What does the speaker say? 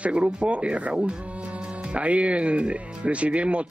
Ese grupo, Raúl. Ahí decidimos.